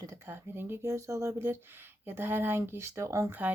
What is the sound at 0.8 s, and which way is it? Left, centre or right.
Speech, right.